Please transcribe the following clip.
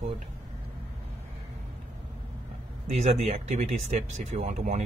These are the activity steps if you want to monitor.